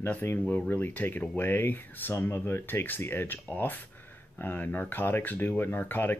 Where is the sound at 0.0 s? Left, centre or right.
Left.